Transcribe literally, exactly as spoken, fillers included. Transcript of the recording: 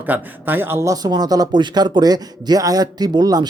তাই আল্লাহ সুবহানাহু ওয়া তাআলা পরিষ্কার করে যে আয়াতটি বললাম।